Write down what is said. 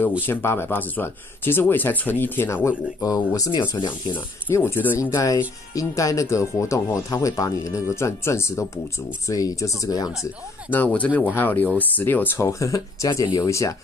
5880钻，其实我也才存一天啊，我是没有存2天啊，因为我觉得应该那个活动吼，它会把你的那个钻石都补足，所以就是这个样子。那我这边我还有留16抽，呵呵，加减留一下。